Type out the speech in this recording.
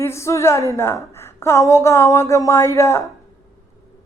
কিচ্ছু জানি না, খামোখা আমাকে মাইরা।